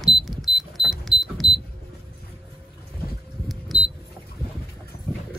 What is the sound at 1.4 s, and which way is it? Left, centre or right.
Cash register, centre.